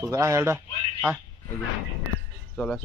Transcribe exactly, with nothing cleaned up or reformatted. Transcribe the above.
আয় আয়, এই যে চলে।